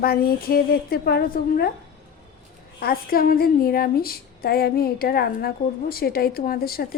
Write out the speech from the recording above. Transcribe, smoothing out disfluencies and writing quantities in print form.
বানিয়ে খেয়ে দেখতে পারো তোমরা। আজকে আমাদের নিরামিষ, তাই আমি এটা রান্না করব, সেটাই তোমাদের সাথে।